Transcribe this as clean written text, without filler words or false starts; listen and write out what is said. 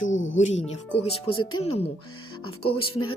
Горіння в когось в позитивному, а в когось в негативному.